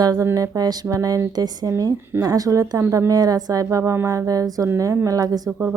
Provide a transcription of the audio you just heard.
তার জন্য পায়েস বানাই নিতেছি আমি। আসলে তো আমরা মেয়েরা চাই বাবা মায়ের জন্য মেলা কিছু করব।